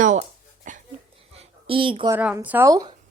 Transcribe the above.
I gorącą.